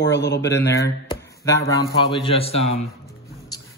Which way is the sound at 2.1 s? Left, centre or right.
Centre.